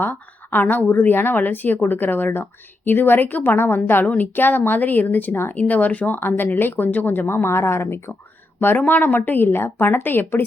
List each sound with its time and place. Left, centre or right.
0.0 s a woman's voice: left